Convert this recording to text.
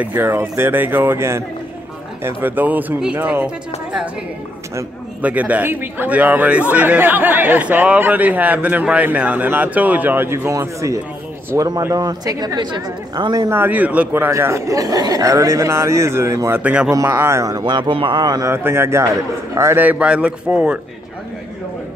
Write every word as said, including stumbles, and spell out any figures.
Girls, there they go again. And for those who know, look at that. You already see this? It's already happening right now. And I told y'all you're going to see it. What am I doing? Taking a picture of us. I don't even know how to use it. Look what I got. I don't even know how to use it anymore. I think I put my eye on it. When I put my eye on it, I think I got it. All right, everybody, look forward.